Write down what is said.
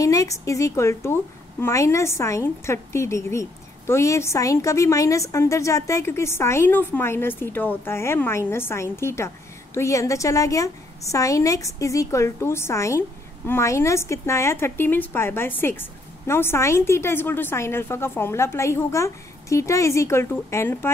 X is equal to minus sine 30 degree. तो ये sign का भी माइनस अंदर जाता है क्योंकि sign of minus theta होता है minus sine theta, तो ये अंदर चला गया। Sine x is equal to sine minus कितना आया 30 means pi by 6। Now sine theta is equal to sine alpha का फॉर्मूला अप्लाई होगा। Theta is equal to n pi।